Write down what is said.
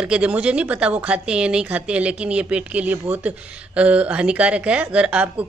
करके दे। मुझे नहीं पता वो खाते हैं या नहीं खाते हैं, लेकिन ये पेट के लिए बहुत हानिकारक है। अगर आपको।